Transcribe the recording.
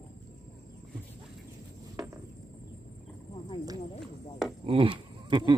ว่าให้เมียได้บ่ได้